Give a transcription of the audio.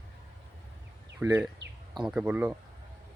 খুলে আমাকে বলল।